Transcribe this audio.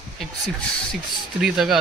एक 663 तक।